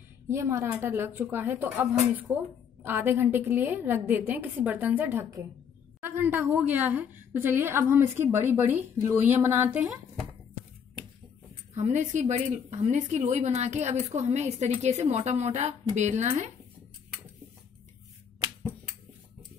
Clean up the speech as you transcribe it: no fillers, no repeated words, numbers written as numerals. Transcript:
ये हमारा आटा लग चुका है, तो अब हम इसको आधे घंटे के लिए रख देते हैं किसी बर्तन से ढक के। आधा घंटा हो गया है, तो चलिए अब हम इसकी बड़ी बड़ी लोइयां बनाते हैं। हमने इसकी लोई बना के अब इसको हमें इस तरीके से मोटा मोटा बेलना है।